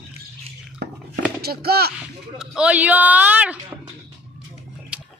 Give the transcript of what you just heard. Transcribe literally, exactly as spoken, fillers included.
छक्का। ओ यार।